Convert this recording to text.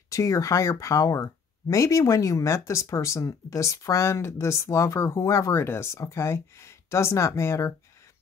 To your higher power. Maybe when you met this person, this friend, this lover, whoever it is, okay? Does not matter.